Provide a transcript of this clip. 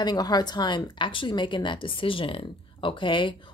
Having a hard time actually making that decision, okay?